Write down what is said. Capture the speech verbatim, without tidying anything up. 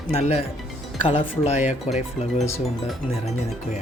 നല്ല കളർഫുള്ളായ കുറേ ഫ്ലവേഴ്സ് കൊണ്ട് നിറഞ്ഞു നിൽക്കുകയാണ്.